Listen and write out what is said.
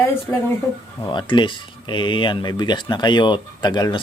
Ayos lang yun. Oh, at least, eh yan, may bigas na kayo. Tagal na.